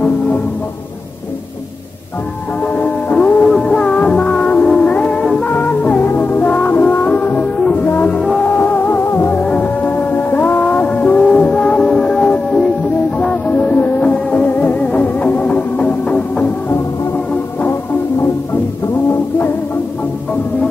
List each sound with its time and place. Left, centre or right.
2.6 s music: centre
3.4 s music: centre; by 8.1 s left
8.1 s music: centre
8.5 s music: left
9.4 s music: left
17.3 s music: left